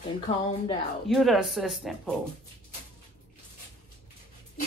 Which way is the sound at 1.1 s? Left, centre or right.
Centre.